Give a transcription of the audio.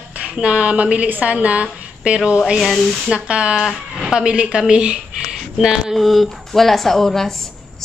Na mamili sana, pero ayan, nakapamili kami ng wala sa oras.